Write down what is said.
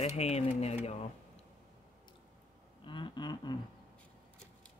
That hand in there, y'all.